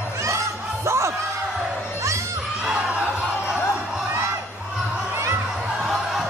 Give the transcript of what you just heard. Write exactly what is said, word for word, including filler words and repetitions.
สอง